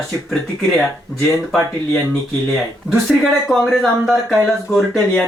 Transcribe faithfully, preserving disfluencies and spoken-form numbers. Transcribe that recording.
अशी प्रतिक्रिया जयंत पाटील यांनी केली आहे. दुसरीकडे काँग्रेस आमदार कैलास गोरठेल.